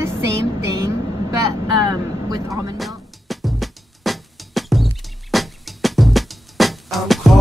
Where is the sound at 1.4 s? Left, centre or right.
Centre.